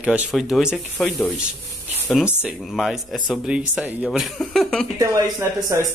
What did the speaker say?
Que eu acho que foi dois e aqui foi dois. Eu não sei, mas é sobre isso aí. Então é isso, né, pessoal?